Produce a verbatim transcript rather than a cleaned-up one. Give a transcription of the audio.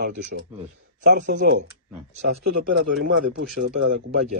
Να ρωτήσω. Βεβαίως. Θα έρθω εδώ, Ναι. σε αυτό εδώ πέρα το ρημάδι που έχεις εδώ πέρα τα κουμπάκια.